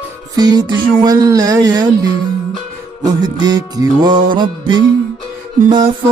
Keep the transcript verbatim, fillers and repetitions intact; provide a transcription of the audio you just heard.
في دجوى الليالي أهديك وربي ما.